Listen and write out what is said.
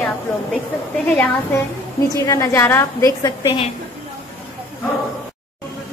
आप लोग देख सकते हैं, यहाँ से नीचे का नज़ारा आप देख सकते हैं।